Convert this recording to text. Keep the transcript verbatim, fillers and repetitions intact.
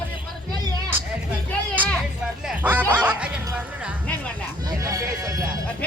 பேய். எனக்கு வரல. எனக்கு வரலடா. என்ன வரல? என்ன பேய் சொல்ற?